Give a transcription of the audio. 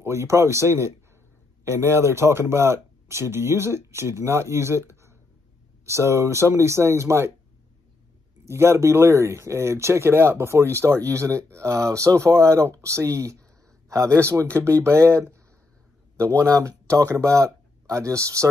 Well, you probably seen it. And now they're talking about, should you use it? Should you not use it? So some of these things might, you got to be leery and check it out before you start using it. So far, I don't see how this one could be bad. The one I'm talking about, I just